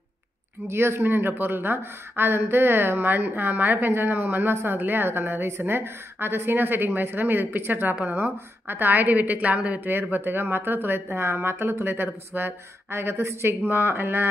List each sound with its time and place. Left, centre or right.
0.7 s speech: right
10.1 s speech: right